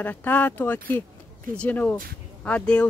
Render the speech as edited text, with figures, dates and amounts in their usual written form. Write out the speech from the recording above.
Tá? Tô aqui pedindo a Deus.